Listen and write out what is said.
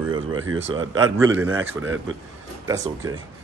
Rails right here. So I really didn't ask for that, but that's okay.